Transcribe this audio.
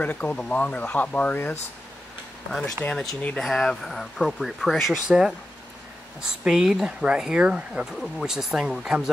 Critical the longer the hotbar is. I understand that you need to have appropriate pressure set, speed right here, of which this thing comes